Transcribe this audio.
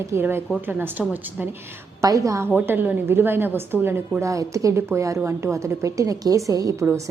20 కోట్ల నష్టం వచ్చిందని, పైగా హోటల్లోని విలువైన వస్తువులను కూడా ఎత్తుకెళ్లిపోయారు అంటూ అతడు పెట్టిన కేసే ఇప్పుడు.